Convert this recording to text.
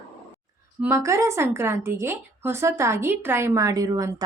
ಮಕರ ಸಂಕ್ರಾಂತಿಗೆ ಹೊಸತಾಗಿ ಟ್ರೈ ಮಾಡಿರುವಂಥ.